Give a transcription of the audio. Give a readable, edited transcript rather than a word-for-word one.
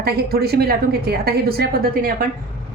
आता हे थोडीशी मी लाटून घेतली. आता हे दुसऱ्या पद्धतीने आपण.